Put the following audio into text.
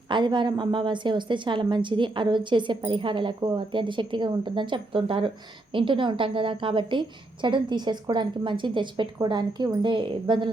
ఆదివారం అమావాస్య వస్తే చాలా మంచిది. ఆ రోజు చేసే పరిహారాలకు అత్యంత శక్తిగా ఉంటుందని చెప్తుంటారు, వింటూనే ఉంటాం కదా. కాబట్టి చెడును తీసేసుకోవడానికి, మంచిని తెచ్చిపెట్టుకోవడానికి, ఉండే ఇబ్బందులు.